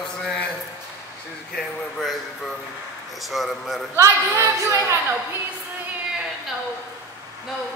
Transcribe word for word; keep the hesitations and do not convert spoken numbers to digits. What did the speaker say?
I'm saying? She just came with crazy for me. That's all that matters. Like, damn, you ain't had no pizza here, no, no.